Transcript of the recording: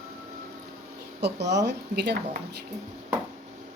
І поклали біля баночки.